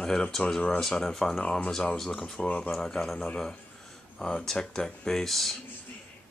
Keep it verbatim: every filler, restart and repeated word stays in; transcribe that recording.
I hit up Toys R Us. I didn't find the armors I was looking for, but I got another uh, Tech Deck base.